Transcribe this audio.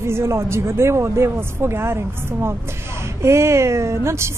Fisiologico, devo sfogare in questo modo. E non ci